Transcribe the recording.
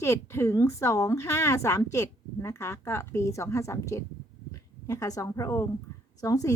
ถึง 2537 นะคะ ก็ปี 2537เนี่ยค่ะสองพระองค์